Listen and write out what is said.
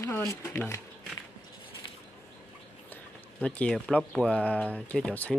Hơn. No ces 490 txheeb.